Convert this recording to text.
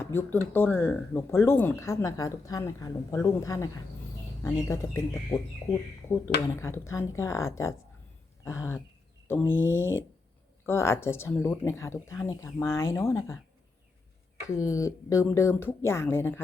ยุคต้นๆหลวงพ่อลุ่งท่านนะคะ ทุกท่านนะคะ หลวงพ่อลุ่งท่านนะคะ อันนี้ก็จะเป็นตะกรุดคู่ตัวนะคะ ทุกท่านก็อาจจะ ตรงนี้ ก็อาจจะชำรุดนะคะ ทุกท่านนะคะไม้เนาะนะคะ คือเดิมๆทุกอย่างเลยนะคะ